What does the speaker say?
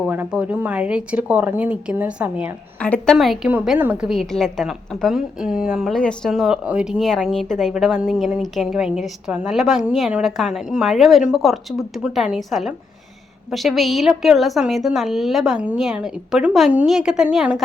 പോവാണ്. അപ്പോൾ ഒരു മഴ ഇച്ചിരി കുറഞ്ഞ് നിൽക്കുന്ന ഒരു സമയമാണ്. അടുത്ത മഴയ്ക്ക് മുമ്പേ നമുക്ക് വീട്ടിലെത്തണം. അപ്പം നമ്മൾ ജസ്റ്റ് ഒന്ന് ഒരുങ്ങി ഇറങ്ങിയിട്ട് ദാ ഇവിടെ വന്ന് ഇങ്ങനെ നിൽക്കാൻ എനിക്ക് ഭയങ്കര ഇഷ്ടമാണ്. നല്ല ഭംഗിയാണ് ഇവിടെ കാണാൻ. മഴ വരുമ്പോൾ കുറച്ച് ബുദ്ധിമുട്ടാണ് ഈ സ്ഥലം. പക്ഷേ വെയിലൊക്കെ ഉള്ള സമയത്ത് നല്ല ഭംഗിയാണ്. ഇപ്പോഴും ഭംഗിയൊക്കെ തന്നെയാണ്.